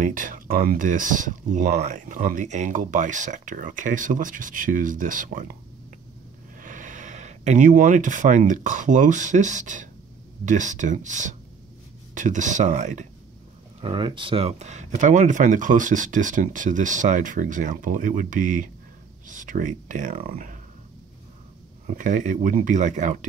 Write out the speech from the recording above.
On this line, on the angle bisector. Okay, so let's just choose this one. And you wanted to find the closest distance to the side. All right, so if I wanted to find the closest distance to this side, for example, it would be straight down. Okay, it wouldn't be like out to